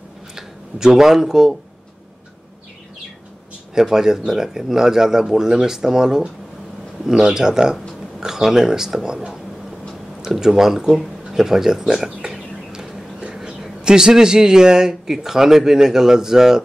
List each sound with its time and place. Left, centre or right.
0.4 s speech: centre
3.7 s a man's voice: centre
12.3 s a sound: centre
13.8 s a man's voice: centre